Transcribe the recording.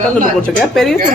துண்டு போட்டுக்க. பெரிய.